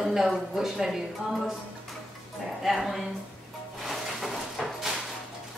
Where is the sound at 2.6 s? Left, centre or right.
Centre.